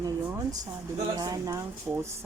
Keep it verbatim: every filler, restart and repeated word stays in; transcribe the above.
Ngayon sa bilihan ng pusa.